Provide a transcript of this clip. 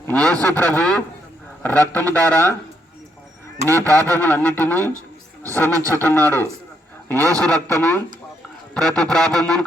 యేసు ప్రభు రక్తము ద్వారా నీ పాపములన్నిటినీ క్షమించుతున్నాడు. యేసు రక్తము ప్రతి పాపమును.